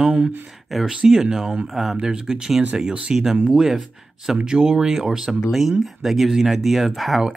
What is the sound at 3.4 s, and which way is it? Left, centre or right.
Speech, centre.